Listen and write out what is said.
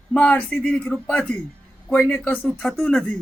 મા હરસિદ્ધિની કૃપાથી કોઈને કશું થતું નથી.